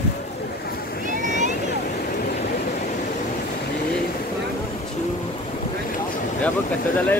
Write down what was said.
या बघ कसं झालंय.